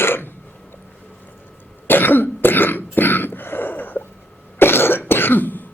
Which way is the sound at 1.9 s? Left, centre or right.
Left.